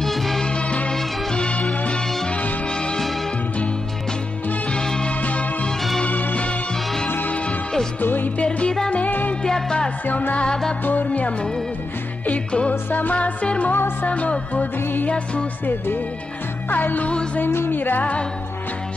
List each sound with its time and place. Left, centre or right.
0.0 s music: centre
0.5 s music: centre
4.7 s music: centre; by 8.5 s left
8.5 s music: centre
8.9 s music: left
9.4 s music: centre
10.0 s music: left